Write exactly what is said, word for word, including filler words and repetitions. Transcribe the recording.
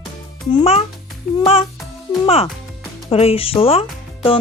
Ма, ма, ма. Прийшла.